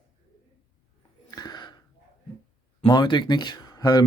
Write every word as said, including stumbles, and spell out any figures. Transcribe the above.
Mavi Teknik her